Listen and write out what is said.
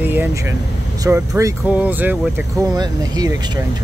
The engine. So it pre-cools it with the coolant and the heat exchanger.